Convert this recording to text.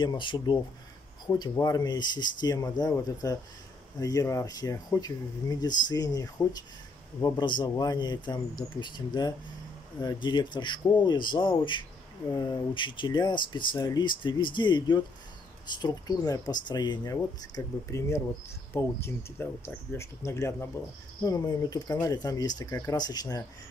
Судов, хоть в армии система, да, вот эта иерархия, хоть в медицине, хоть в образовании, там, допустим, да, директор школы, завуч, учителя, специалисты, везде идет структурное построение. Вот как бы пример вот паутинки, да, вот так, для чтобы наглядно было. Ну, на моем YouTube-канале там есть такая красочная.